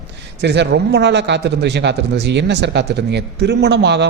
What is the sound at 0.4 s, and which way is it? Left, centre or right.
A man's voice, right.